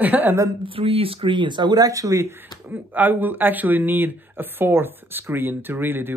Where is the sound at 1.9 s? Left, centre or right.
Right.